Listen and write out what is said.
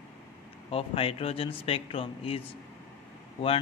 Of hydrogen spectrum is 1.